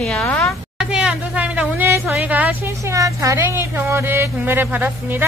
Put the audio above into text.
안녕하세요, 안도사입니다. 오늘 저희가 싱싱한 자랭이 병어를 경매를 받았습니다.